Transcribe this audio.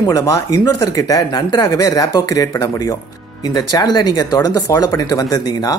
மூலமா இன்னொருத்தர்கிட்ட நன்றாகவே ரேப்போ கிரியேட் பண்ண முடியும். இந்த சேனலை நீங்க தொடர்ந்து ஃபாலோ பண்ணிட்டு வந்திருந்தீங்கன்னா.